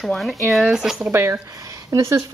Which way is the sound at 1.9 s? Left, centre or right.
Right.